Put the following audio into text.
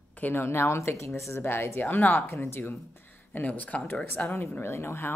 Okay, no, now I'm thinking this is a bad idea. I'm not gonna do a nose contour because I don't even really know how.